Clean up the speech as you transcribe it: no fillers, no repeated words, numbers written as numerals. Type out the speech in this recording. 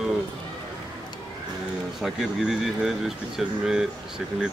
साकेत गिरी जी हैं जो इस पिक्चर में सेकंड लीड।